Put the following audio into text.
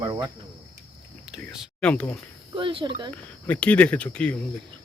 Word. ঠিক আছে, নাম তোমার? কোয়েল সরকার। মানে কি দেখেছো, কি দেখেছো?